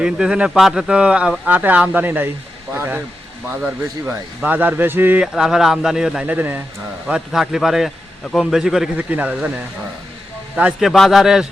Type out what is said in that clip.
কিনতেছে না পাট তো আটে আমদানি নাই। পাটের বাজার বেশি ভাই। বাজার বেশি, তারপরে আমদানিও নাই না জানে। হ্যাঁ। হয়তো থাকলে পারে কম বেশি করে কিছু কিনা যায় জানে। হ্যাঁ। তা আজকে বাজারে।